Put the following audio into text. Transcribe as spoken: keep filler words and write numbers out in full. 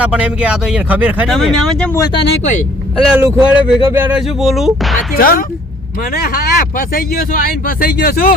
પણ એમ કે આ તો અહીંયા ખબર ખરી ને. તમે મહેમાન કેમ બોલતા નહીં કોઈ? એટલે લુખવાડે ભેગા બેઠા શું બોલું? સાચી વાત. મને હા ફસાઈ ગયો છું, આઈને ફસાઈ ગયો છું.